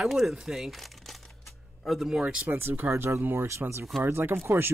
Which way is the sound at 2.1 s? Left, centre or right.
Centre.